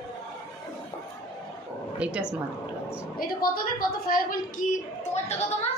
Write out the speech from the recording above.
এইটা smart watch. এটা কত রে? কত ফায়ারবোল্ট কি? তোমারটা কত মা?